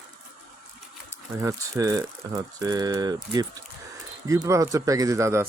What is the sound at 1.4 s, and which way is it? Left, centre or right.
Speech, centre.